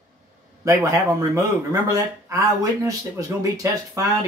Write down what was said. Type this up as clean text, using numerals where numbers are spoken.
They will have them removed. Remember that eyewitness that was going to be testifying?